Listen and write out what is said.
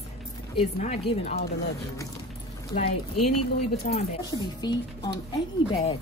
It's not giving all the luxury. Like any Louis Vuitton bag, there should be feet on any bag.